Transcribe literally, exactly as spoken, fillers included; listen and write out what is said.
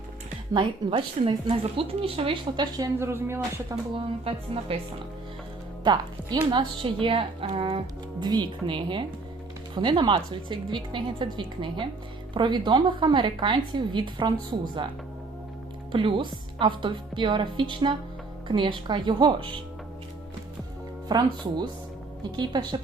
Най, бачите, най, найзаплутаніше вийшло те, що я не зрозуміла, що там було на нотатці написано. Так, і в нас ще є е, дві книги. Вони намацуються як дві книги, це дві книги про відомих американців від француза. Плюс автобіографічна книжка його ж. Француз, який пише.